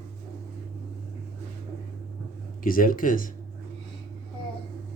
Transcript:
Güzel kız.